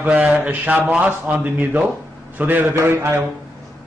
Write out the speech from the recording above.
A Shamoss on the middle, so they have a very high.